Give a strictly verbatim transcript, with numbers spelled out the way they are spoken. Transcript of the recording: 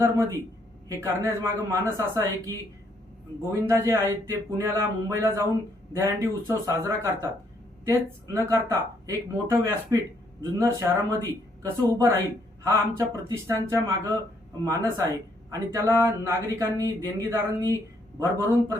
जुन्नरमध्ये हे करण्यास मागं मानस असा आहे की गोविंदा जे आहेत ते पुण्याला, मुंबईला जाऊन दहीहंडी उत्सव साजरा करतात. तेच न करता एक मोठं व्यासपीठ जुन्नर शहरामध्ये कसं उभं राहील हा आमच्या प्रतिष्ठानच्या मागं मानस आहे आणि त्याला नागरिकांनी, देणगीदारांनी भरभरून.